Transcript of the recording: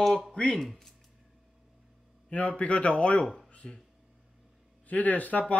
Green, you know, because the oil. See, they stop.